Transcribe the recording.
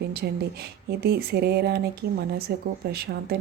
ఇది శరీరానికి, మనసుకు ప్రశాంతత.